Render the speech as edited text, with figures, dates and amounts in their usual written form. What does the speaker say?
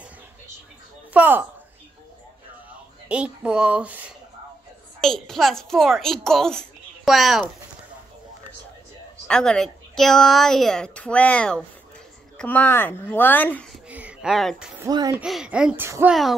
4 equals 8 plus 4 equals 12. I'm gonna kill all you. 12. Come on. 1, 1 and 12.